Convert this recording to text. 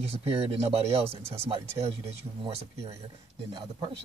You're superior than nobody else until somebody tells you that you're more superior than the other person.